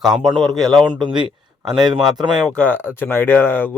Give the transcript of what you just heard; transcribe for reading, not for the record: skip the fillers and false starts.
Compound వరకు ఎలా ఉంటుంది అనేది మాత్రమే ఒక చిన్న ఐడియా.